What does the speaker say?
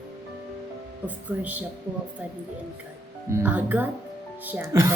Of course, siya po, family and God. Ah, God? Siya.